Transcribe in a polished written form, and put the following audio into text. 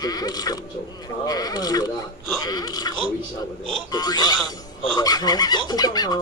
跟广州。如果大家也可以留意一下我的特别。好的，好，期待哦。